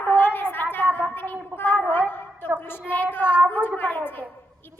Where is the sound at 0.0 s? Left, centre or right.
Left.